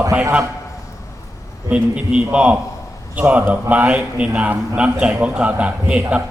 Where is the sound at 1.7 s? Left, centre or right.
Centre.